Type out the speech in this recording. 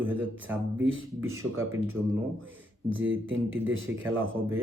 2026 বিশ্বকাপের জন্য যে তিনটি দেশে খেলা হবে।